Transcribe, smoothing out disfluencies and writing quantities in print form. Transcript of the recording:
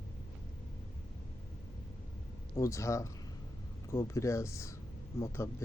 ওঝা, কবিরাজ মোতাবেক।